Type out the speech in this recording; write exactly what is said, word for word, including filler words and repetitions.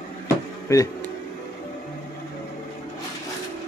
Pwede.